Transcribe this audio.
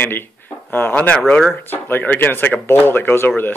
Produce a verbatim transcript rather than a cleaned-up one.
Handy. Uh, on that rotor, it's like again, it's like a bowl that goes over this.